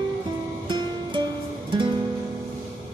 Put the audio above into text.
(no speech)